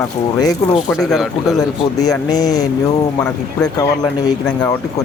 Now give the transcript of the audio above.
నాకు రేకులు ఒకటి కడుక్కుంటే సరిపోద్ది. అన్నీ న్యూ మనకి ఇప్పుడే కవర్లు అన్నీ వీకినాం కాబట్టి.